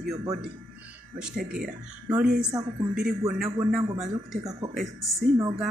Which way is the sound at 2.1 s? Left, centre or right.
Centre.